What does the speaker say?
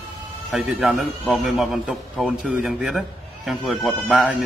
ហើយវាច្រើនទៅក៏មានមកបន្ទុកកូនឈឺអញ្ចឹងទៀតអញ្ចឹងធ្វើឲ្យគាត់ពិបាកហើយ។